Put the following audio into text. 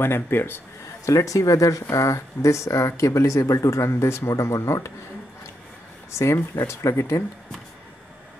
Amperes. So let's see whether this cable is able to run this modem or not. Same, let's plug it in.